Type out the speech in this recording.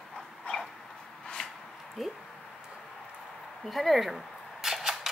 咦？你看这是什么？